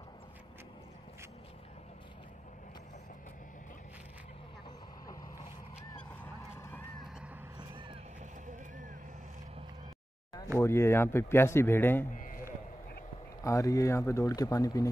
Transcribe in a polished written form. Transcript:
और ये यहाँ पे प्यासी भेड़ें आ रही है यहाँ पे दौड़ के पानी पीने।